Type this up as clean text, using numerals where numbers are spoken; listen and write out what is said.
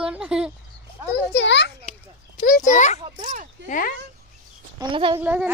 তুলছো তুলছো। হ্যাঁ। অন্য সবগুলো।